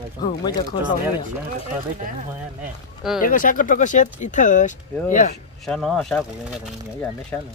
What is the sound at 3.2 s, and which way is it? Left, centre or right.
Speech, left.